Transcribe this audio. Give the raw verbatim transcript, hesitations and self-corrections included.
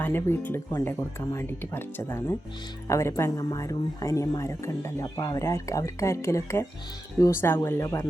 വീട്ടിൽ കൊണ്ടുപോയി കൊടുക്കാൻ വേണ്ടിയിട്ട് പറിച്ചതാണ്. അവരെ പെങ്ങന്മാരും അനിയന്മാരൊക്കെ ഉണ്ടല്ലോ, അപ്പോൾ അവരെ അവർക്കാർക്കെങ്കിലുമൊക്കെ യൂസ് ആകുമല്ലോ പറഞ്ഞു.